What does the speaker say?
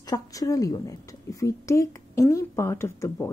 Structural unit. If we take any part of the body,